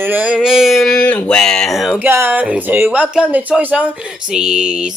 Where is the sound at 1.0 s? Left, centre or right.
Left.